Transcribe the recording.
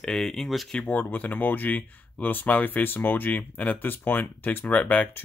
A English keyboard with an emoji, a little smiley face emoji, and at this point it takes me right back to